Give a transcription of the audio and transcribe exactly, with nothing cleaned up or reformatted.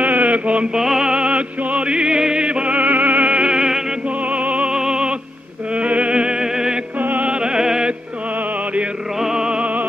Con bacio di vento e carezza di.